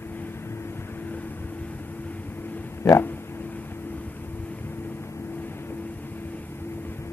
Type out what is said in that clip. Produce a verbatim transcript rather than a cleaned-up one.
Yeah.